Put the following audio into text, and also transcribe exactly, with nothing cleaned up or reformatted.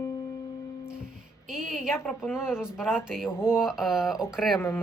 І я пропоную розбирати його е, окремими.